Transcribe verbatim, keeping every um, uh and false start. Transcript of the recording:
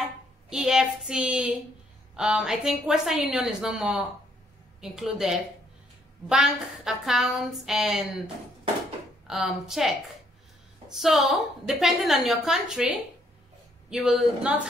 E F T. Um, I think Western Union is no more included. Bank accounts and um, check. So depending on your country, you will not